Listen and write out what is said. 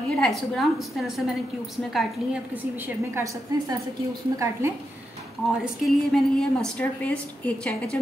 ये 250 ग्राम उस तरह से मैंने क्यूब्स में काट ली है। आप किसी भी शेप में काट सकते हैं, इस तरह से क्यूब्स में काट लें। और इसके लिए मैंने लिया मस्टर्ड पेस्ट 1 चाय का।